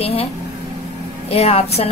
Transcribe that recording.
हैं। यह ऑप्शन।